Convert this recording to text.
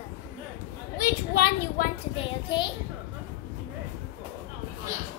Which one you want today, okay?